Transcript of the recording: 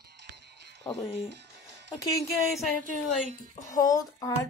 Probably. Okay, guys, I have to, like, hold on.